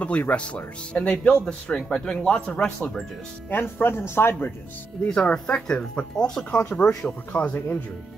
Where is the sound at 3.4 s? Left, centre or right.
Left.